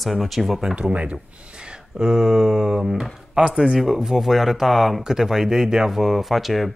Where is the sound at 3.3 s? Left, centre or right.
Right.